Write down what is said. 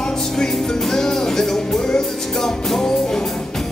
Scream for love in a world that's gone cold.